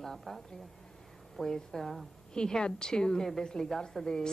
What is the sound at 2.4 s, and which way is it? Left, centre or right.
A woman's voice, centre.